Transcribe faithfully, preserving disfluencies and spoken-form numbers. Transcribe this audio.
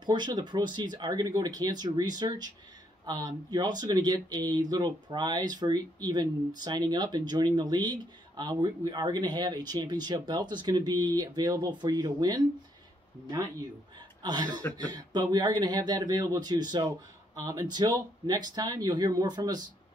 Portion of the proceeds are gonna go to cancer research. Um, you're also gonna get a little prize for even signing up and joining the league. Uh, we, we are gonna have a championship belt that's gonna be available for you to win. Not you. Uh, but we are gonna have that available too. So, um, until next time, you'll hear more from us.